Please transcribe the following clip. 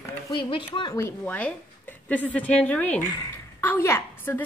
Wait, which one? Wait, what? This is a tangerine. Oh, yeah. So this.